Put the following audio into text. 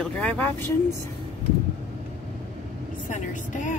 Drive options, center stack.